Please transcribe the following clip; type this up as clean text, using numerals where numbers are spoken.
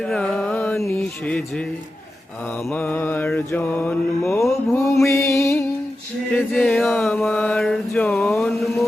রানী সেজে আমার জন্মভূমি, সেজে আমার জন্ম।